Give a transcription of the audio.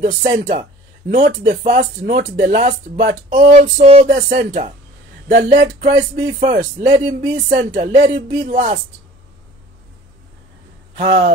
The center, not the first, not the last, but also the center. That let Christ be first, let him be center, let him be last.